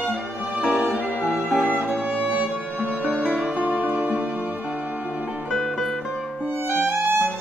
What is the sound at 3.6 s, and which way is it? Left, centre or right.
Music, right.